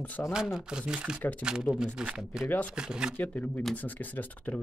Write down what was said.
Функционально разместить, как тебе удобно здесь там перевязку, турникеты, любые медицинские средства, которые